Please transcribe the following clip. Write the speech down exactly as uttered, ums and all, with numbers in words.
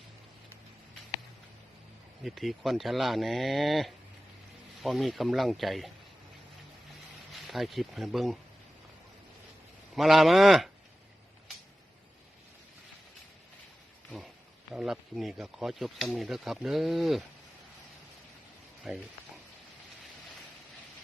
วิธีควันชะล่าแหน่ พอมีกำลังใจ ถ่ายคลิปให้เบิง มาลามา สำหรับคลิปนี้ก็ขอจบสำนี้เด้อครับเด้อ ให้